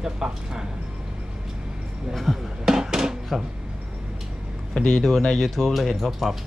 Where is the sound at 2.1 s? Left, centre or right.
Centre.